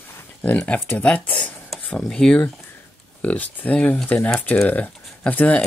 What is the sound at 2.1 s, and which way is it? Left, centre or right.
Speech, centre.